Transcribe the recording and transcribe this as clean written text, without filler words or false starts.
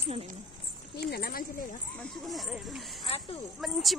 నిన్న మంచి లేదా? మంచి.